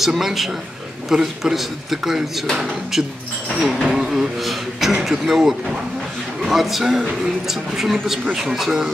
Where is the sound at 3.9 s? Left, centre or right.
Centre.